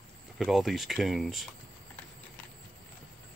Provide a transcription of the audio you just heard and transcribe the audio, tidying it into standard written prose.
Look at all these coons.